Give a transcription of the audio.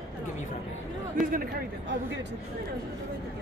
Give me frappe. Who's gonna carry them? Oh, we'll give it to.